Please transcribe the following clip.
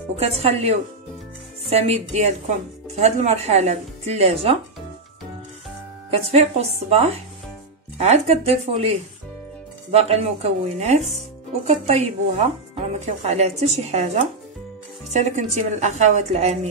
وكتخليو السميد ديالكم في هذه المرحلة بالثلاجه. كتفيقوا الصباح عاد كتضيفوا ليه باقي المكونات وكطيبوها، راه ما كيوقع لها حتى شي حاجة، حتى الا كنتي من الأخوات العاملات.